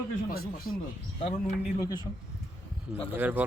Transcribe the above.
লোকেশনটা খুব সুন্দর, দারুণ উইন্ডি লোকেশন। এবার বল।